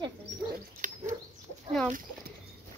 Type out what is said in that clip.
Ce să zicem? Nu.